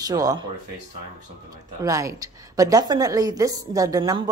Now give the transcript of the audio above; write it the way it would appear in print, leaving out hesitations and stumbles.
Sure. Or FaceTime or something like that. Right. But definitely the number.